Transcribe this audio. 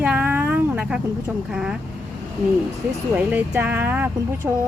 ยังนะคะ คุณผู้ชมคะ นี่สวยๆเลยจ้าคุณผู้ช